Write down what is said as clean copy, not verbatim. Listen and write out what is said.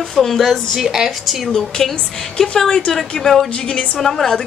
Profundas, de F.T. Lukens, que foi a leitura que meu digníssimo namorado